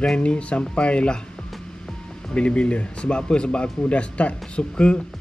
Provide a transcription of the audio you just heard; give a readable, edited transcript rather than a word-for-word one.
Brand ni sampailah bila-bila. Sebab apa? Sebab aku dah start suka.